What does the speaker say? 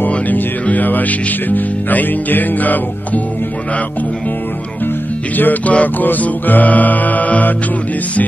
N'imbyiro y'abashishe naho ingengabukungu nta kumuntu, ibyo twakoze ubwacu ni.